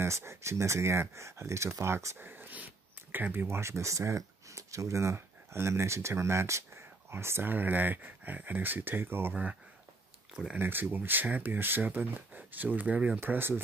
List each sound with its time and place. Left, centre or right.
0.0 s speech: right
2.1 s a sound: right
3.1 s speech: right
3.4 s speech: right
10.6 s speech: right
13.2 s speech: right